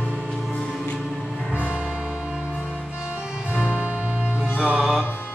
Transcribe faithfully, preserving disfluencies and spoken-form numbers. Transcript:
The